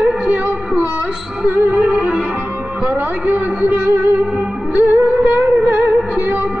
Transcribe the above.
Yaklaştı. Kara gözlüm, düğün dernek.